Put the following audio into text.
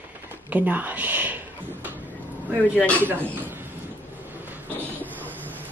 Ganache. Where would you like to go?